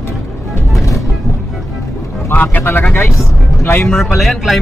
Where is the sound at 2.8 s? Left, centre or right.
Left.